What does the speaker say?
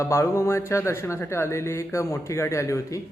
बाळूमामाच्या दर्शनासाठी आलेली एक मोठी गाडी आली होती.